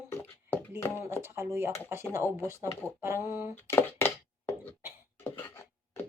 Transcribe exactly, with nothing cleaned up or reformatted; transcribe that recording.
Lemon at saka luya ako kasi naubos na po. Parang.